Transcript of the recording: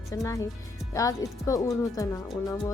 नाही. आज इतकं ऊन होतं ना, उन्हामुळे.